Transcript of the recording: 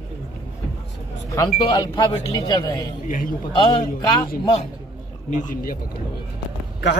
हम तो अल्फाबेटली चल रहे हैं, अ का म। न्यूज इंडिया पकड़।